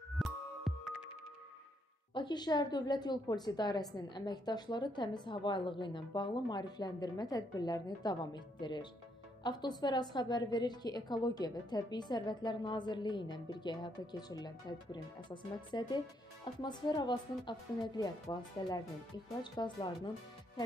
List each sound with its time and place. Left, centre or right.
0.2 s music: centre
2.1 s a woman's voice: centre